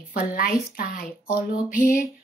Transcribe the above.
For lifestyle or role play.